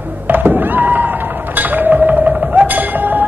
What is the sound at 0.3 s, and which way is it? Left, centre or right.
Thunk, right.